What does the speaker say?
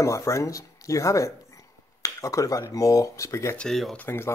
My friends, you have it. I could have added more spaghetti or things like